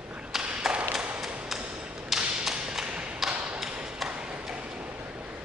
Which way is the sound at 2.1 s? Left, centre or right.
Centre.